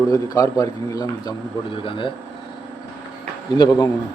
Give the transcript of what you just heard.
விடுறதுக்கு car parking எல்லாம் ஜம்முன்னு போட்டு வச்சுருக்காங்க. இந்த பக்கம்.